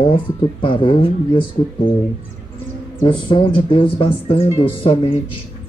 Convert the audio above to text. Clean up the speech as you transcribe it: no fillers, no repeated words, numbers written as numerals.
Neófito parou e escutou. O som de Deus bastando somente.